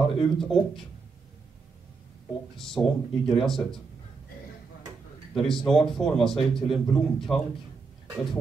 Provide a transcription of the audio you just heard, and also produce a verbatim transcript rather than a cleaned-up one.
Ut och och som i gräset, där de snart formar sig till en blomkalk med två.